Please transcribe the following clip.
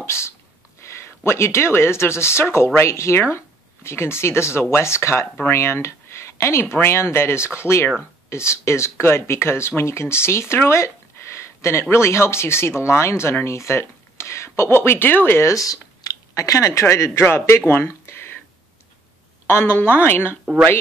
What you do is there's a circle right here. If you can see, this is a Westcott brand. Any brand that is clear is good because when you can see through it, then it really helps you see the lines underneath it. But what we do is, I kind of try to draw a big one. On the line right